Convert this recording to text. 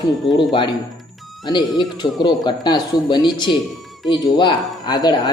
ટોળું પાડ્યું અને એક છોકરો ઘટના શું બની છે એ જોવા આગળ.